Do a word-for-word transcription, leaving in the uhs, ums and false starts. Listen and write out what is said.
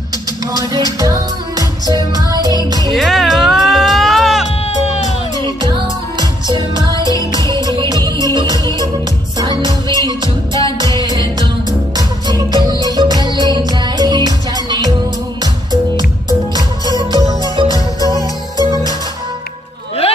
Model town. Yeah.